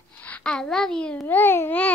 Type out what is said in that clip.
I love you really.